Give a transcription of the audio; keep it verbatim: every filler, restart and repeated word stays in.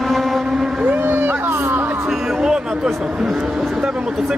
А, кстати, Ілона, точно. У тебе мотоцикл.